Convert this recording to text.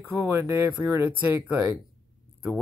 Cool one day if we were to take like the